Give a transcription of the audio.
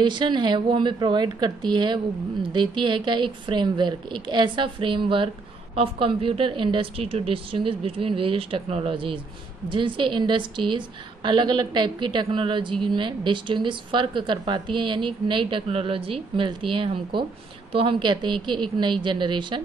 है वो हमें प्रोवाइड करती है, वो देती है क्या, एक फ्रेमवर्क, एक ऐसा framework of computer industry to distinguish between various technologies, जिनसे इंडस्ट्रीज़ अलग अलग टाइप की टेक्नोलॉजी में डिस्टिंग्विश फ़र्क कर पाती हैं, यानी एक नई टेक्नोलॉजी मिलती है हमको, तो हम कहते हैं कि एक नई जनरेशन।